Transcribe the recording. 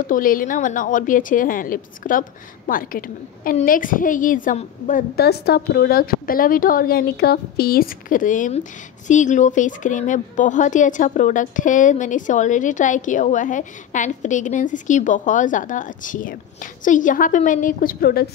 तो ले लेना, वरना और भी अच्छे हैं lip scrub market में। एंड नेक्स्ट है ये ज़बरदस्त सा प्रोडक्ट बेलाविटा ऑर्गेनिक का face cream, sea glow face cream है। बहुत ही अच्छा प्रोडक्ट है, मैंने इसे ऑलरेडी ट्राई किया हुआ है एंड फ्रेगरेंस इसकी बहुत ज़्यादा अच्छी है। सो यहाँ पे मैंने कुछ प्रोडक्ट्स